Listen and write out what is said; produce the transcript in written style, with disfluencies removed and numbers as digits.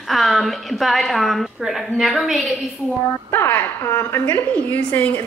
I've never made it before, but I'm gonna be using